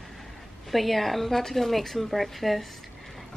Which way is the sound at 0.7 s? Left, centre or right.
Centre.